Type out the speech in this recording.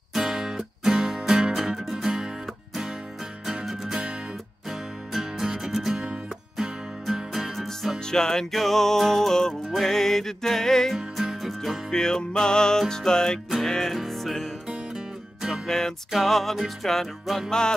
Sunshine, go away today. I don't feel much like dancing. Some man's gone, he's trying to run my